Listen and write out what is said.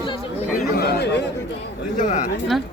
윤정아. 응?